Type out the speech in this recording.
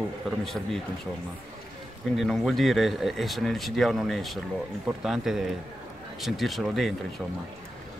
Però mi è servito, insomma. Quindi non vuol dire essere nel CDA o non esserlo, l'importante è sentirselo dentro, insomma.